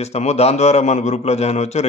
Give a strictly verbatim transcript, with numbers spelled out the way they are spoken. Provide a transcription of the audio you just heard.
ఇస్తాము. దాని ద్వారా మన గ్రూప్లో జాయిన్ అవ్వచ్చు.